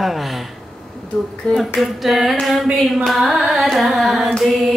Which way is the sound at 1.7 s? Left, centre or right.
Centre.